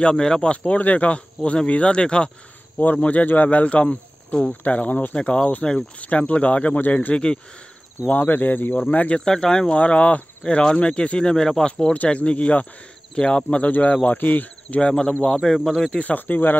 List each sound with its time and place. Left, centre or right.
0.0 s speech: centre
0.5 s speech: left
2.8 s speech: left
5.1 s speech: left
8.7 s speech: left
9.2 s speech: centre
9.8 s speech: left
10.4 s speech: left
11.9 s speech: left
13.7 s speech: left
14.8 s speech: left
15.5 s speech: centre
16.0 s speech: left